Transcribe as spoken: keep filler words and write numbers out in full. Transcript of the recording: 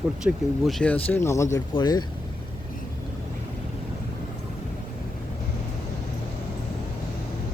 পড়ছে, কেউ বসে আছে নামাজের পরে।